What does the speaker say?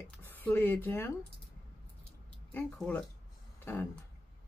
Flare down and call it done.